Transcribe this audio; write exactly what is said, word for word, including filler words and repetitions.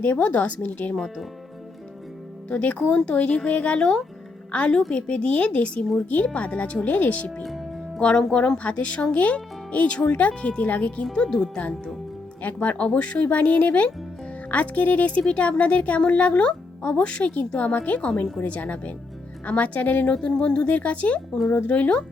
দেব দশ মিনিটের মতো। তো দেখুন, তৈরি হয়ে গেল আলু পেঁপে দিয়ে দেশি মুরগির পাতলা ঝোলের রেসিপি। গরম গরম ভাতের সঙ্গে এই ঝোলটা খেতে লাগে কিন্তু দুর্দান্ত। একবার অবশ্যই বানিয়ে নেবেন। আজকের এই রেসিপিটা আপনাদের কেমন লাগলো অবশ্যই কিন্তু আমাকে কমেন্ট করে জানাবেন। আমার চ্যানেলে নতুন বন্ধুদের কাছে অনুরোধ রইল।